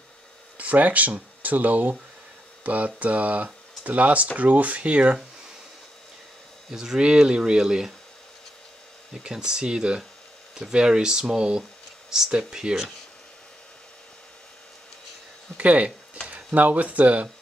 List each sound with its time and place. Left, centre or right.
0.6 s speech: right
6.7 s speech: centre
9.2 s speech: centre
15.5 s speech: right